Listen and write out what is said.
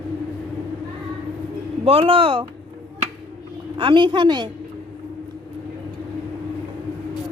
বলো, আমি এখানে।